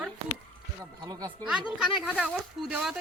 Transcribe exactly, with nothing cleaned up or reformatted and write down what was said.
ভালো কাজ করে। আগুন কানে ঘাটা ওর ফু দেওয়া তো।